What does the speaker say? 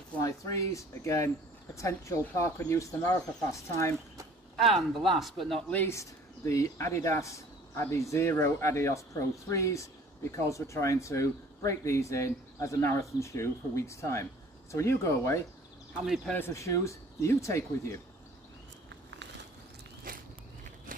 Fly 3s, again, potential parkrun use tomorrow for fast time. And last but not least, the Adidas Adizero Adios Pro 3s, because we're trying to break these in as a marathon shoe for a week's time. So when you go away, how many pairs of shoes do you take with you?